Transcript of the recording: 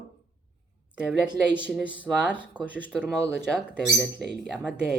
Devletle işiniz var. Koşuşturma olacak devletle ilgili ama.